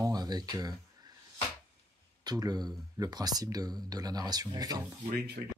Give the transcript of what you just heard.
Avec tout le principe de la narration du film.